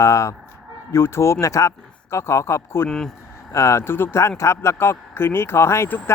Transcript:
YouTube นะครับ ก็ขอขอบคุณ ทุกๆท่านครับ แล้วก็คืนนี้ขอให้ทุกท่าน